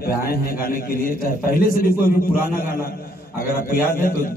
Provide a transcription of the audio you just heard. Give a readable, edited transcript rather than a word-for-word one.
आए हैं गाने के लिए, चाहे पहले से भी कोई भी पुराना गाना अगर आपको याद है तो।